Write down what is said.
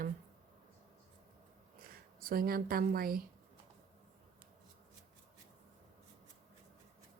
สวยงามตามวัย